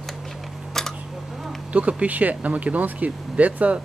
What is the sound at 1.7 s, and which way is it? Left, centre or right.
Speech, right.